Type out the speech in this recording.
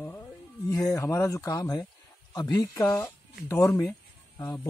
ये है हमारा जो काम है अभी का दौर में।